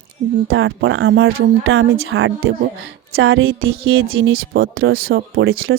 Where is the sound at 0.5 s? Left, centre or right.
Right.